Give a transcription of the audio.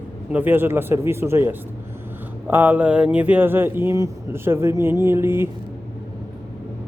No wierzę dla serwisu, że jest. Ale nie wierzę im, że wymienili.